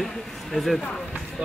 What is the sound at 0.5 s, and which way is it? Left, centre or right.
Speech, centre.